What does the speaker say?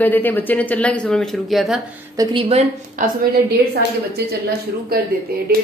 कर देते हैं। बच्चे ने चलना किस उम्र में शुरू किया था? तकरीबन आप समझ लें 1.5 साल के बच्चे चलना शुरू कर देते हैं। 1.5।